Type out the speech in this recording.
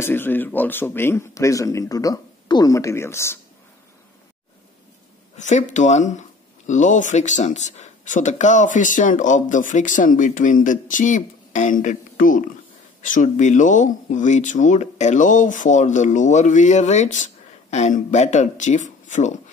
This is also being present into the tool materials. Fifth one, low frictions. So the coefficient of the friction between the chip and the tool should be low, which would allow for the lower wear rates and better chip flow.